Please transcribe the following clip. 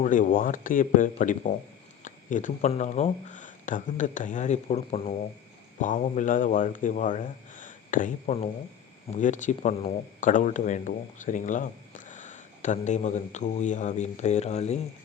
வார்த்தையை படிப்போம். எது பண்ணாலும் தகுந்த தயாரிப்போடு பண்ணுவோம். பாவம் இல்லாத வாழ்க்கை வாழ ட்ரை பண்ணுவோம், முயற்சி பண்ணுவோம், கடவுள்கிட்ட வேண்டுவோம். சரிங்களா? தந்தை, மகன், தூய ஆவியின் பெயராலே.